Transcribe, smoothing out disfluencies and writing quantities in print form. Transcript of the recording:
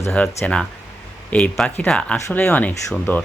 বোঝা যাচ্ছে না। এই পাখিটা আসলেই অনেক সুন্দর।